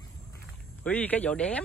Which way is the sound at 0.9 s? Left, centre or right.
Centre.